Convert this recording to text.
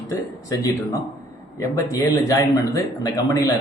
செஞ்சிட்டு இருந்தோம். 87 ஜாயின் பண்ணது அந்த கம்பெனியில்.